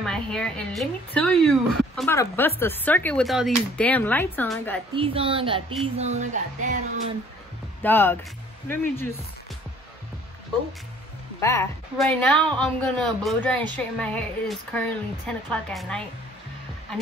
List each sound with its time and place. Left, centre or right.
0.0 s a woman's voice: centre
4.9 s speech: centre
7.8 s speech: centre
11.4 s a woman's voice: centre